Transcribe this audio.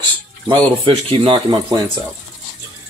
My little fish keep knocking my plants out.